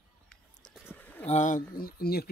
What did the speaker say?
А.